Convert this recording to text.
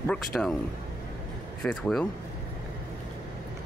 Brookstone fifth wheel.